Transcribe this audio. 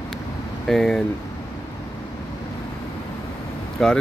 And God